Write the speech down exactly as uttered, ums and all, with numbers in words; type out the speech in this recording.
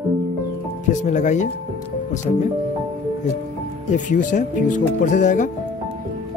Face में लगाइए ऊपर साइड में। ये फ्यूज़ है, फ्यूज़ को ऊपर से जाएगा।